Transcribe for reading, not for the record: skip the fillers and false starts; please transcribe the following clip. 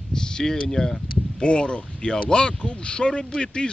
Сеня, Порох і Аваков, що робити?